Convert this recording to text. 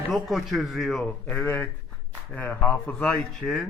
Sudoku çözüyor. Evet. Hafıza için.